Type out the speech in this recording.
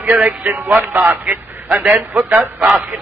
Your eggs in one basket and then put that basket.